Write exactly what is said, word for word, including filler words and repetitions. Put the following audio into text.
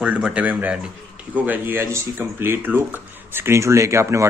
Full दुपट्टे पे embroidery, ठीक हो गया जी। है जिसकी complete look, screenshot लेके आपने।